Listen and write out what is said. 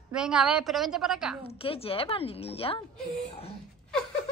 Venga, a ver, pero vente para acá. ¿Qué llevas, Lililla?